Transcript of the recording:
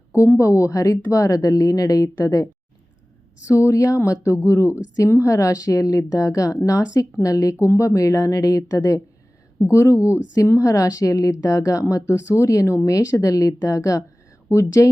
ಕುಂಭವು ಹರಿದ್ವಾರದಲ್ಲಿ ನಡೆಯುತ್ತದೆ. ಸೂರ್ಯ ಮತ್ತು ಗುರು ಸಿಂಹ ರಾಶಿಯಲ್ಲಿದ್ದಾಗ ನಾಸಿಕ್ನಲ್ಲಿ ಕುಂಭಮೇಳ ನಡೆಯುತ್ತದೆ. ಗುರುವು ಸಿಂಹ ರಾಶಿಯಲ್ಲಿದ್ದಾಗ ಮತ್ತು ಸೂರ್ಯನು ಮೇಷದಲ್ಲಿದ್ದಾಗ ಉಜ್ಜಯಿನಿ.